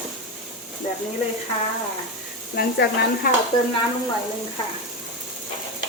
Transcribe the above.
แบบนี้เลยค่ะ หลังจากนั้นค่ะเติมน้ำลงหน่อยนึงค่ะ